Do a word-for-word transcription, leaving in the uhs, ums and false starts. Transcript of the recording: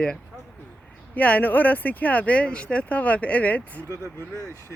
Kabe diyor. Yani orası Kabe, işte tavaf, evet. Burada da böyle şey.